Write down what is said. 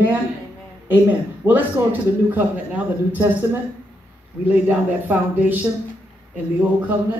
Amen. Amen. Well, let's go into the New Covenant now, the New Testament. We laid down that foundation in the Old Covenant.